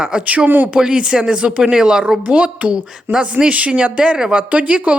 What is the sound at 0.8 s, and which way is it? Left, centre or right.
Speech, right.